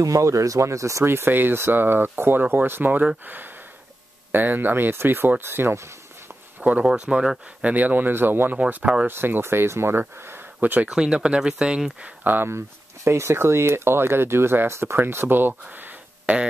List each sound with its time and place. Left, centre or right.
0.1 s speech: right
1.0 s speech: right
5.8 s a sound: right
6.8 s speech: centre
7.7 s speech: right
8.1 s speech: right
10.9 s speech: centre
12.2 s speech: right
12.4 s speech: right
15.7 s a sound: right
16.3 s speech: right